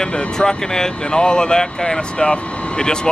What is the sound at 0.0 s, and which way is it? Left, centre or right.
Vehicle, left.